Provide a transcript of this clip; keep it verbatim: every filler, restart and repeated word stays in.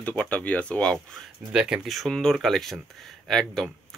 Dupatta viewers, wow, দেখেন কি সুন্দর কালেকশন একদম।